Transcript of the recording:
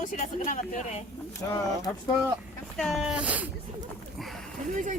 옷이라서 그나마 덜해. 자, 갑시다. 갑시다.